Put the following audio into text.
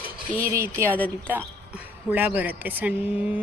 ಈ ರೀತಿಯಾದಂಥ ಹುಳ ಬರುತ್ತೆ ಸಣ್ಣ.